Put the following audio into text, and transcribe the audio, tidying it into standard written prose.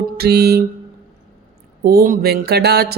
போற்றி. ஓம்.